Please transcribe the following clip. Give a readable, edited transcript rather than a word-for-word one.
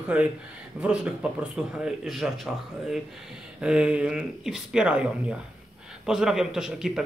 W różnych po prostu rzeczach i wspierają mnie. Pozdrawiam też ekipę.